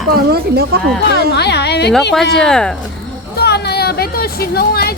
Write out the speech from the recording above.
Lov quab tsi?